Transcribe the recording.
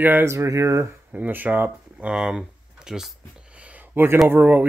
Guys, we're here in the shop, just looking over what we